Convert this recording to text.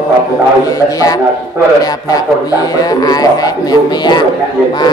ប្រកបទៅដោយសតិបញ្ញា ព្រះភគវីអហិមមៈ។